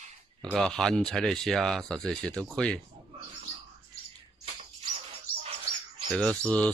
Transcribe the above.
那个咸菜那些啊，啥子那些都可以。这个是。